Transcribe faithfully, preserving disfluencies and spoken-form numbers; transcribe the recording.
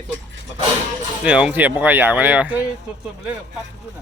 เนี่ยกรุงเทพบ่ค่อยอยากมาเลยวะ เคยสุดๆเลยพักขึ้น.